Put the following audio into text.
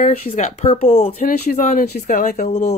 She's got purple tennis shoes on, and she's got like a little